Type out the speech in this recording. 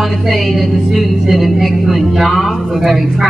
I want to say that the students did an excellent job. We're very proud.